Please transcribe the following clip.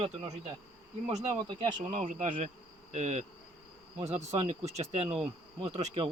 Воно ж йде. І можливо таке, що воно вже навіть, можна сказати, сон якусь частину, може трошки.